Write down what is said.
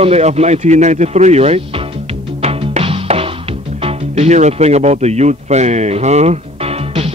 Sunday of 1993, right? You hear a thing about the youth thing, huh?